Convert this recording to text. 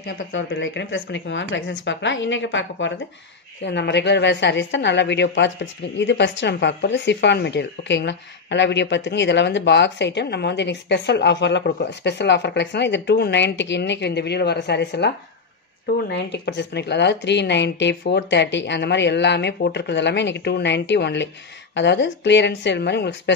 பக்கத்தில் ஒரு பெல் ஐக்கனையும் ப்ரெஸ் பண்ணிக்கோங்க. கலெக்ஷன்ஸ் பார்க்கலாம். இன்றைக்கி பார்க்க போகிறது நம்ம ரெகுலர் வேர் சாரீஸ் தான். நல்லா வீடியோ பார்த்து பர்ச்சேஸ் பண்ணி. இது ஃபஸ்ட்டு நம்ம பார்க்க போகிறது சிஃபான் மெட்டீரியல், ஓகேங்களா? நல்லா வீடியோ பார்த்துங்க. இதெல்லாம் வந்து பாக்ஸ் ஐட்டம். நம்ம வந்து இன்றைக்கி ஸ்பெஷல் ஆஃபர்லாம் கொடுக்குறோம். Special offer collection இது 290க்கு. இன்றைக்கி இந்த வீடியோவில் வர சாரீஸ் எல்லாம் 290க்கு பர்ச்சேஸ் பண்ணிக்கலாம். அதாவது 390, 430 அந்த மாதிரி எல்லாமே போட்டிருக்கிறது எல்லாமே இன்றைக்கி 290 ஒன்லி. அதாவது கிளியரன்ஸ் சேல் மாதிரி உங்களுக்கு.